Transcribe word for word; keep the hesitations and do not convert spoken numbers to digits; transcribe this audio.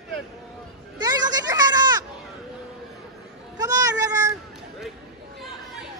There you go, get your head up. Come on, River.